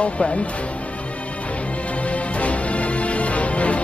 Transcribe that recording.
Girlfriend.